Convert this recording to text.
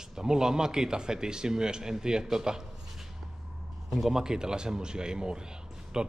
Mulla on Makita-fetissi myös, en tiedä onko Makitalla semmosia imuria.